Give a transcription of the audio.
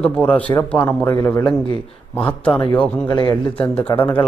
பூரா சிறப்பான முறையில் விளங்கி மகத்தான யோகங்களை அள்ளி தந்து கடன்கள்.